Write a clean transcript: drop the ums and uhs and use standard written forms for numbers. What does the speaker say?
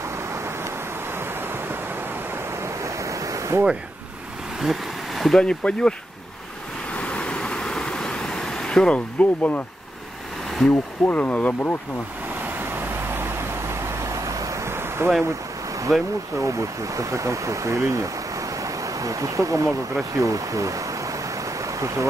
Ой, вот куда ни пойдешь, все раздолбано, неухожено, заброшено. Когда-нибудь займутся областью, в конце концов, или нет? Вот, тут столько много красивого всего. Слушай,